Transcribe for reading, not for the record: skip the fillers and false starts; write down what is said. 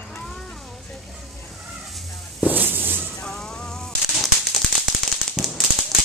Ah, o sea que sí.